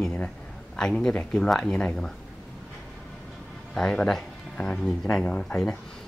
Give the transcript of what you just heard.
Nhìn thế này, ánh đến cái vẻ kim loại như thế này cơ mà. Đấy, và đây, nhìn cái này nó thấy này.